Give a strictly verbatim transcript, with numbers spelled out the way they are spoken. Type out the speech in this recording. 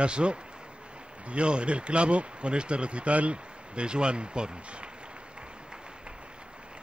Caso, dio en el clavo con este recital de Joan Pons.